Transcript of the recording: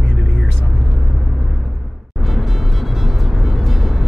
Community or something.